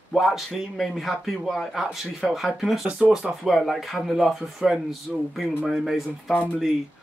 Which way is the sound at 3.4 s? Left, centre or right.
Centre.